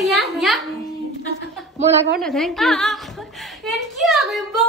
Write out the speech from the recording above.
यहाँ। मलाई गर्न, thank you. के भएको?